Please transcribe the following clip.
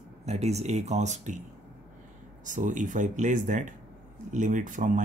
that is a cos t. So if I place that limit from